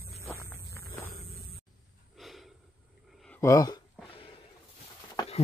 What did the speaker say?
Well,